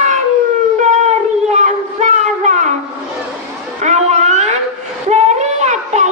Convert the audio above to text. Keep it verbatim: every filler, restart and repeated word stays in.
Anthurium flower. I am very.